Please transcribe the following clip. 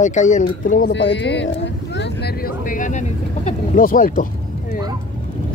Me cae el teléfono para adentro. Los nervios te ganan y Lo suelto. Sí.